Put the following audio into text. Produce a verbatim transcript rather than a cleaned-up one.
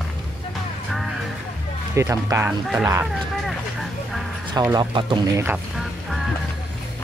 ที่ทำการตลาด เช่าล็อกก็ตรงนี้ครับ